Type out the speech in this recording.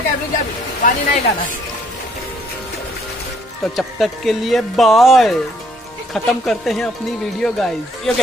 पानी नहीं लाना। तो जब तक के लिए बाय, खत्म करते हैं अपनी वीडियो गाइस।